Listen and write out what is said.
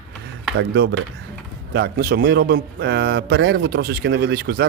Так, добре. Так, ну що, ми робимо перерву трошечки невеличку. Зараз.